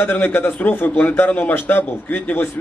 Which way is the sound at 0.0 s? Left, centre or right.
Left.